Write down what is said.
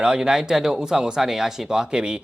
တော့ United တို့ဦးဆောင်ကိုစတင်ရရှိသွားခဲ့ပြီး